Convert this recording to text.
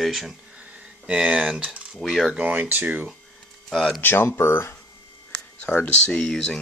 And we are going to jumper. It's hard to see using